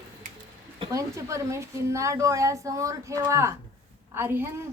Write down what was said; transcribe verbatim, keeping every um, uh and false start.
पंचपरमेष्ठींना डोळ्यासमोर ठेवा. आर्यन.